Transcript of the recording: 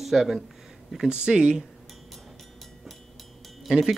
7. You can see, and if you